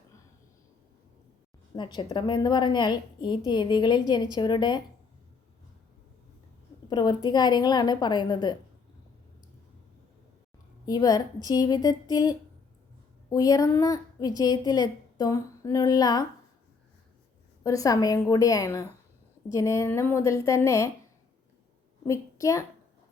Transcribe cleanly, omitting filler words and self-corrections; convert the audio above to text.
നക്ഷത്രം എന്ന് പറഞ്ഞാൽ ഈ തീയതികളിൽ ജനിച്ചവരുടെ പ്രവൃത്തി കാര്യങ്ങളാണ് പറയുന്നത്. ഇവർ ജീവിതത്തിൽ ഉയർന്ന വിജയത്തിലെത്തുന്നുള്ള ഒരു സമയം കൂടിയാണ്. ജനനം മുതൽ തന്നെ മിക്ക.